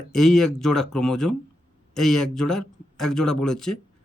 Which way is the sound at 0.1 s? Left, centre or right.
Centre.